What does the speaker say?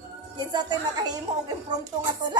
Kinsa to'y makahimo og impromptu nga tula.